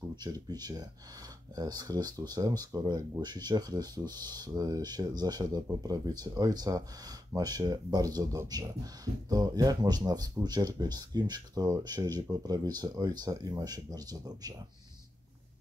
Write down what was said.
Współcierpicie z Chrystusem, skoro, jak głosicie, Chrystus się zasiada po prawicy Ojca, ma się bardzo dobrze. To jak można współcierpieć z kimś, kto siedzi po prawicy Ojca i ma się bardzo dobrze?